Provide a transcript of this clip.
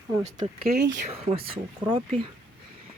Ось такий, ось у укропі.